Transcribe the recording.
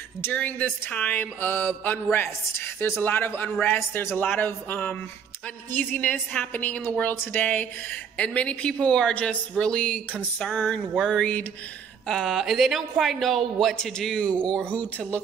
During this time of unrest, there's a lot of unrest. There's a lot of uneasiness happening in the world today. And many people are just really concerned, worried, and they don't quite know what to do or who to look.